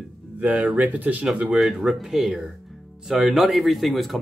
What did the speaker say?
The repetition of the word repair. So not everything was